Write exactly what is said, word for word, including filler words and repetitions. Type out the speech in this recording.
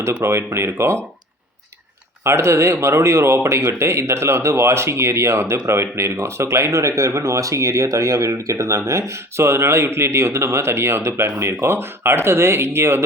வந்து ப்ரொவைட் பண்ணியிருக்கோம். அடுத்தது மறுபடியும் ஒரு ஓப்பனிங் விட்டு இந்த இடத்துல வந்து வாஷிங் ஏரியா வந்து ப்ரொவைட் பண்ணியிருக்கோம். ஸோ கிளைண்டோட requirement washing area தனியாக வேணும்னு கேட்டிருந்தாங்க. ஸோ அதனால யூட்டிலிட்டி வந்து நம்ம தனியாக வந்து பிளான் பண்ணியிருக்கோம். அடுத்தது இங்கே வந்து.